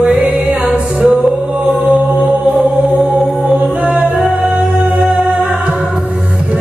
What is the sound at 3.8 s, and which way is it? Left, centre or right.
A capella, right.